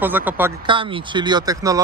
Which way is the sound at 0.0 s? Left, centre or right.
Centre.